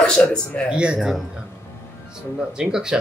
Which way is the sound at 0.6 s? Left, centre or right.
Centre.